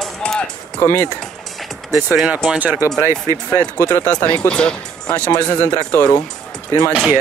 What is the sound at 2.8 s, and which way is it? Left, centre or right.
Speech, right.